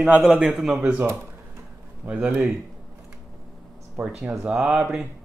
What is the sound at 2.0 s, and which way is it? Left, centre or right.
Speech, right.